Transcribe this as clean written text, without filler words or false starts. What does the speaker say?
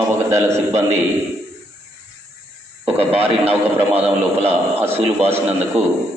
దళ సిబ్బంది ఒక భారీ నౌక ప్రమాదం లోపల అసూలు బాసినందుకు.